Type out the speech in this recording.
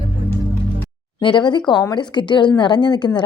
നിരവധി കോമഡി സ്കിറ്റുകളിൽ നിറഞ്ഞു നിൽക്കുന്ന.